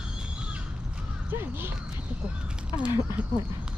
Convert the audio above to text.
じゃあね、ハトくん。あ、ごめん。